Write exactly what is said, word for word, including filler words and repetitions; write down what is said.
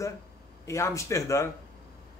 Em Amsterdã.